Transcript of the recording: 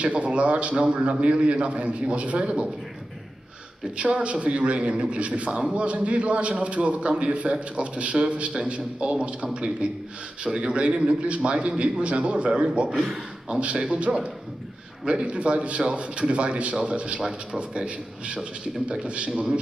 Of a large number, not nearly enough energy was available. The charge of the uranium nucleus we found was indeed large enough to overcome the effect of the surface tension almost completely. So the uranium nucleus might indeed resemble a very wobbly, unstable drop, ready to divide itself at the slightest provocation, such as the impact of a single neutron.